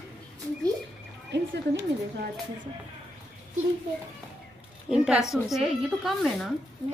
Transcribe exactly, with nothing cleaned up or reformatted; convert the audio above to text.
जी। इनसे तो नहीं मिलेगा अच्छे से। किनसे? इन पैसों से। ये तो कम है ना।